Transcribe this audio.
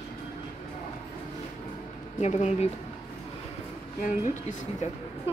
Меня потом убьют. Меня убьют и съедят.